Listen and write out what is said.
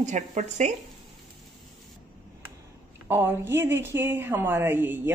झटपट से। और ये देखिए हमारा ये।